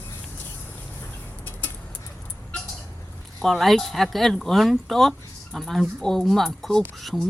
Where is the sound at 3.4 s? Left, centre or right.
Centre.